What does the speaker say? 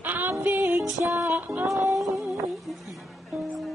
I picture.